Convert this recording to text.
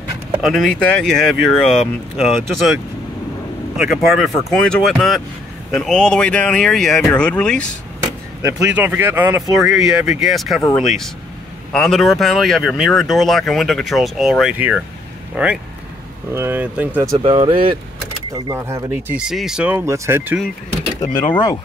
Underneath that, you have your just a compartment for coins or whatnot. Then all the way down here, you have your hood release. Then please don't forget, on the floor here, you have your gas cover release. On the door panel, you have your mirror, door lock, and window controls all right here. All right, I think that's about it. Does not have an ETC, so let's head to the middle row.